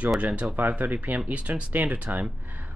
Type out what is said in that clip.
Georgia until 5:30 p.m. Eastern Standard Time.